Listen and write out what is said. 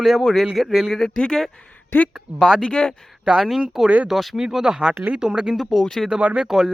চলে যাবো রেলগেট। রেলগেটের ঠিক বাঁদিকে টার্নিং করে 10 মিনিট মতো হাঁটলেই তোমরা কিন্তু পৌঁছে যেতে পারবে।